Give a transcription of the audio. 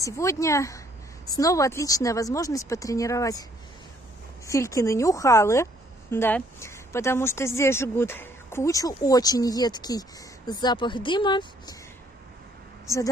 Сегодня снова отличная возможность потренировать Филькины нюхалы, да, потому что здесь жгут кучу, очень едкий запах дыма.